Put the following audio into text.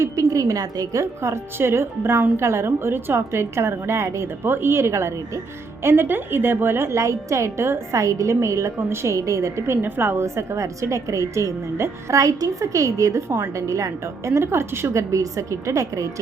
Whipping ക്രീമിനകത്തേക്ക് കുറച്ചൊരു brown കളറും ഒരു ചോക്ലേറ്റ് കളറും കൂടെ ആഡ് ചെയ്തപ്പോൾ ഈ ഒരു കളർ കിട്ടി. എന്നിട്ട് ഇതേപോലെ ലൈറ്റായിട്ട് സൈഡിൽ മേളിലൊക്കെ ഒന്ന് ഷെയ്ഡ് ചെയ്തിട്ട് പിന്നെ ഫ്ലവേഴ്സൊക്കെ വരച്ച് ഡെക്കറേറ്റ് ചെയ്യുന്നുണ്ട്. റൈറ്റിങ്സ് ഒക്കെ എഴുതിയത് ഫോണ്ടൻറ്റിലാണ് കേട്ടോ. എന്നിട്ട് കുറച്ച് ഷുഗർ ബീഡ്സ് ഒക്കെ ഇട്ട് ഡെക്കറേറ്റ്.